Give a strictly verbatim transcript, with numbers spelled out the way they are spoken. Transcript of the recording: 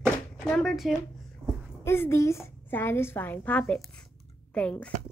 Number two is these satisfying poppets things.